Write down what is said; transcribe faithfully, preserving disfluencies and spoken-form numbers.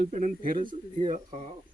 sulphate आणि ferrous हे अ,